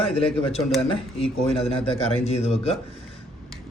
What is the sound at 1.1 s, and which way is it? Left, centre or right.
A man's voice, left.